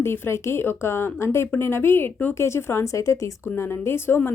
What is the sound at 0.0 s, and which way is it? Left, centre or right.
Speech, left.